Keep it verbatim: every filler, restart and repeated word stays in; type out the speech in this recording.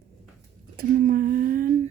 Ito naman.